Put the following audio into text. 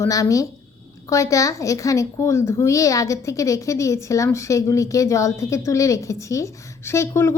আমি কয়টা এখানে কুল ধুয়ে আগের থেকে রেখে দিয়েছিলাম, সেগুলিকে জল থেকে তুলে রেখেছি। সেই কুলগুলো।